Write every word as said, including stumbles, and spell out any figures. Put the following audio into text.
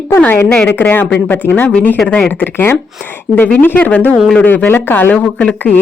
இப்போ நான் என்ன எடுக்கிறேன் அப்படின்னு பார்த்தீங்கன்னா வினிகர் தான் எடுத்திருக்கேன். இந்த வினிகர் வந்து உங்களுடைய விளக்கு அளவுகளுக்கு.